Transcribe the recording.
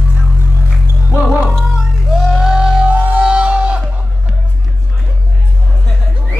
Whoa, whoa.